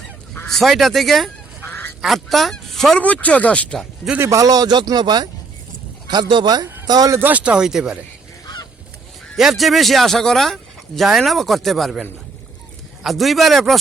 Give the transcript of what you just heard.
6টা থেকে 8টা, সর্বোচ্চ 10টা। যদি ভালো যত্ন পায়, খাদ্য পায়, তাহলে 10টা হইতে পারে। এর চেয়ে বেশি আশা করা যায় না বা করতে পারবেন না। আর দুইবারে।